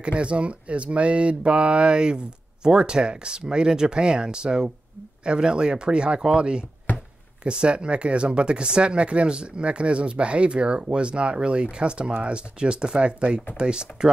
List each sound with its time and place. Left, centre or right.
0.0 s speech: right